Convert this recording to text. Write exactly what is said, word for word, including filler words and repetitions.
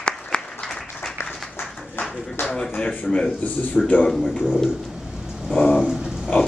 If I got like an extra minute, this is for Doug, my brother. Um, I'll